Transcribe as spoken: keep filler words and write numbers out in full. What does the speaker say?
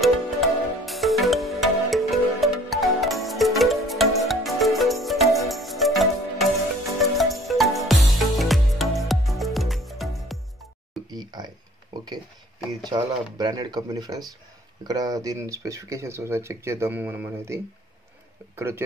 EI. Okay, ఇది చాలా branded company friends. ఇక్కడ దీని స్పెసిఫికేషన్స్ ఒకసారి చెక్ చేద్దాము మనం అనేది. ఇక్కడ వచ్చే.